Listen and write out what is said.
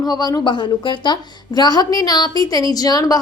હોવાનું બહાનું કરતા ગ્રાહકને ના આપી તેની જાણ.